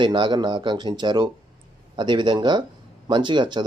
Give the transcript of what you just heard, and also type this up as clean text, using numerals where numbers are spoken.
నాగన్న ఆకాంక్షించారు. అదేవిధంగా మంచిగా చదువు.